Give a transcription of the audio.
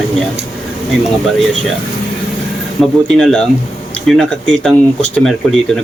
Niya. May mga barya siya. Mabuti na lang, yung nakakitang customer ko dito.